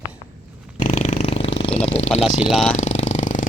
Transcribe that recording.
Ito na po pala sila.